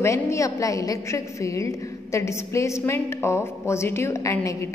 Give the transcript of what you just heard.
When we apply electric field, the displacement of positive and negative.